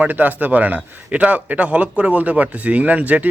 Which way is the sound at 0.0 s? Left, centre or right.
Right.